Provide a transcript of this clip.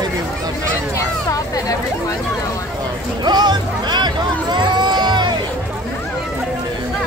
Can't stop at every one though. Run, back on right!